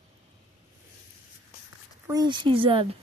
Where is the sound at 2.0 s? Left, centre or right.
Centre.